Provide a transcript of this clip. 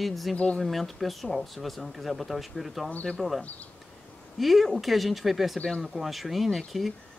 Desenvolvimento pessoal. Se você não quiser botar o espiritual, não tem problema. E o que a gente foi percebendo com a Ashwini é que